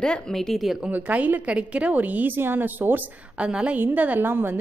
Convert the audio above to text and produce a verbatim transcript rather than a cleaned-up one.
Material, உங்கள் கையில் கிடைக்கிற ஒரு ஈஸியான சோர்ஸ். அதனால இந்த இதெல்லாம் வந்து.